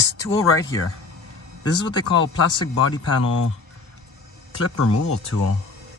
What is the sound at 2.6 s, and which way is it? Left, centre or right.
Speech, left.